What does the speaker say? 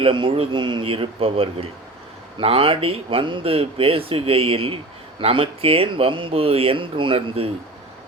முழுதும் இருப்பவர்கள். நாடி வந்து பேசுகையில் நமக்கேன் வம்பு என்றுணர்ந்து.